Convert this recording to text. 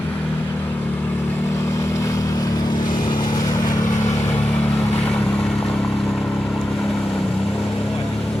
(no speech)